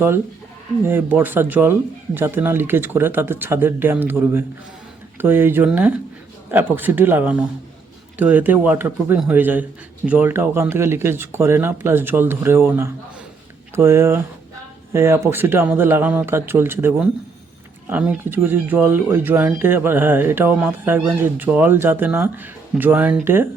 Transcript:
জল, এই বর্ষার জল যাতে না লিকেজ করে, তাতে ছাদের ড্যাম ধরবে। তো এই জন্যে অ্যাপক্সিটি লাগানো। তো এতে ওয়াটারপ্রুফিং হয়ে যায়, জলটা ওখান থেকে লিকেজ করে না, প্লাস জল ধরেও না। তো এই অ্যাপক্সিটা আমাদের লাগানোর কাজ চলছে। দেখুন, আমি কিছু কিছু জল ওই জয়েন্টে, আবার হ্যাঁ, এটাও মাথায় রাখবেন যে জল যাতে না জয়েন্টে।